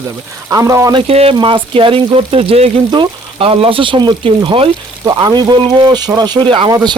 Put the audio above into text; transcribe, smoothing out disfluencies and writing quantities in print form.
যাবে। আমরা অনেকে মাছ কেয়ারিং করতে যেয়ে কিন্তু লসের সম্মুখীন হই। তো আমি বলবো সরাসরি আমাদের।